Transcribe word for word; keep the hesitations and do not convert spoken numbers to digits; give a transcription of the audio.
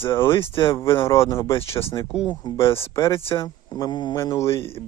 Листя виноградного, без часнику, без перця минулий.